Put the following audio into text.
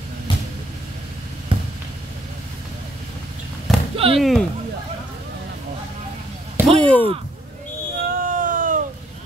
Bro.